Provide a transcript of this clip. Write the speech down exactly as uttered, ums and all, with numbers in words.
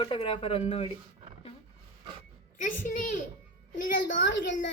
Photographer ಅನ್ನು ನೋಡಿ. ಕೃಷ್ಣಿ.